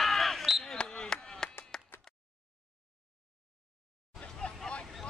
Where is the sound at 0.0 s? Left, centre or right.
Centre.